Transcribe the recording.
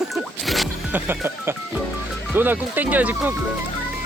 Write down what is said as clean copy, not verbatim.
로나 꾹 당겨야지, 꾹.